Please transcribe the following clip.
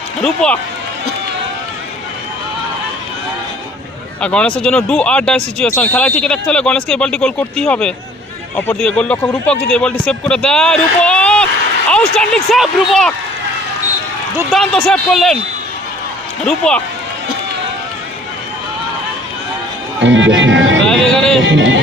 রূপক। আর গণেশের জন্য do R die situation. খেলায় টিকে রাখতে হলে গণেশকে এই বলটি গোল করতেই হবে। অপরদিকে গোলরক্ষক রূপক যদি এই বলটি সেভ করে দেয়, রূপক আউটস্ট্যান্ডিং সেভ, রূপক দুর্দান্ত সেভ করলেন রূপক। টাইব্রেকারে।